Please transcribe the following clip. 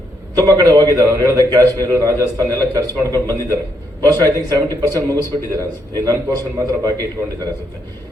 ತುಂಬ ಕಡೆ ಹೋಗಿದ್ದಾರೆ. ಅವ್ರು ಹೇಳಿದ ಕಾಶ್ಮೀರ, ರಾಜಸ್ಥಾನ ಎಲ್ಲ ಖರ್ಚು ಮಾಡ್ಕೊಂಡು ಬಂದಿದ್ದಾರೆ. ಬಹುಶಃ I think 70% ಮುಗಿಸ್ಬಿಟ್ಟಿದ್ದಾರೆ ಅನ್ಸುತ್ತೆ. ನನ್ನ ಪೋರ್ಷನ್ ಮಾತ್ರ ಬಾಕಿ ಇಟ್ಕೊಂಡಿದ್ದಾರೆ ಅನ್ಸುತ್ತೆ.